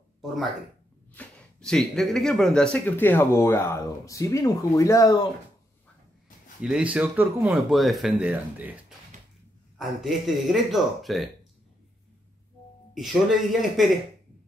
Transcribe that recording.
Por Macri. Sí, le quiero preguntar, sé que usted es abogado. Si viene un jubilado y le dice, doctor, ¿cómo me puede defender ante esto? ¿Ante este decreto? Sí. Y yo le diría que espere.